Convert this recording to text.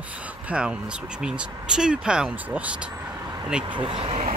Pounds, which means £2 lost in April.